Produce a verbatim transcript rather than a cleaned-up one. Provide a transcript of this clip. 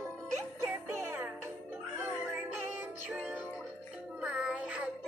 Sister Bear, warm and true. My husband.